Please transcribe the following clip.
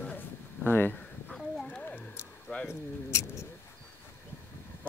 Oh yeah. Drive it.